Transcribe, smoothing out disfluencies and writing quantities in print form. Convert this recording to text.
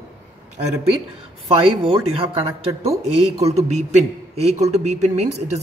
I repeat, 5 volt you have connected to A equal to B pin. A equal to B pin means it is